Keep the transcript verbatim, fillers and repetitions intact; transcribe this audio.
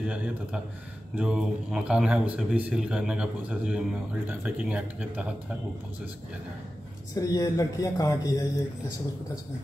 जाए तथा जो मकान है उसे भी सील करने का प्रोसेस जो immoral trafficking act के तहत है वो प्रोसेस किया जाए। सर, ये लड़कियां कहाँ की है, ये ऐसा कुछ पता चला?